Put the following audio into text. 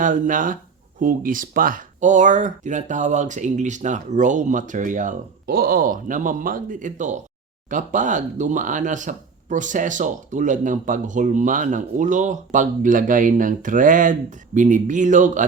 Na hugis pa or tinatawag sa English na raw material. Oo, namamagnet ito kapag dumaan na sa proseso tulad ng paghulma ng ulo, paglagay ng thread, binibilog at